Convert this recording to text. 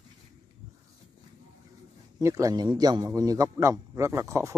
Nhất là những dòng mà coi như gốc đồng rất là khó phun.